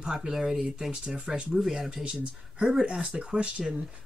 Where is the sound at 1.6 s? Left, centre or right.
Centre.